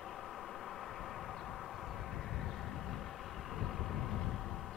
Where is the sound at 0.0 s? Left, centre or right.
Centre.